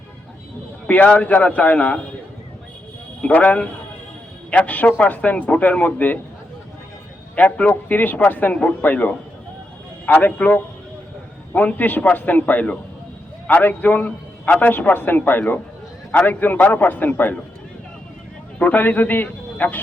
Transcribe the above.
PR যারা চায় না, ধরেন 100% ভোটের মধ্যে এক লোক 30% ভোট পাইল, আরেক লোক 29% পাইল, আরেকজন 28% পাইল, আরেকজন 12% পাইল। টোটালি যদি 100